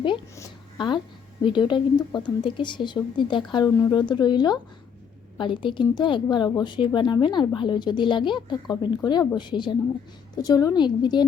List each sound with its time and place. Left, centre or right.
0.0 s a woman's voice: left